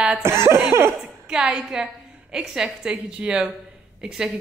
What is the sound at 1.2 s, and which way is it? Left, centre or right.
Speech, centre.